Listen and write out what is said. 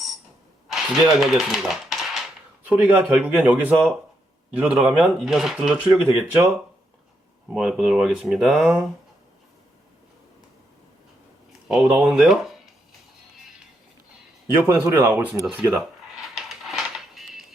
두 개가 연결됐습니다. 소리가 결국엔 여기서 일로 들어가면 이 녀석들로 출력이 되겠죠? 한번 해보도록 하겠습니다. 어우, 나오는데요? 이어폰의 소리가 나오고 있습니다. 두 개 다.